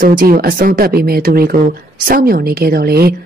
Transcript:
ဆိုးကြီးကိုအဆုံးသတ်ပေးမဲ့သူတွေကိုစောင့်မျှော်နေခဲ့တော့လေ။